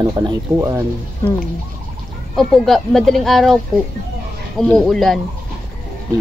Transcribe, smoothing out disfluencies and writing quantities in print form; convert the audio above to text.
Ano ka nahipuan? Opo, madaling araw po, umuulan.